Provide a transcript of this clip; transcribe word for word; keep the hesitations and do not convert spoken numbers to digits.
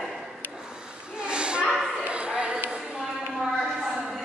Fantastic. All right, let's do one more.